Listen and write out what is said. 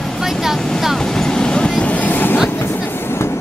書いてあった。路面電車なんでした。